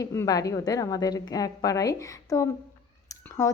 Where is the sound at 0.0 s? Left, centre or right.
Centre.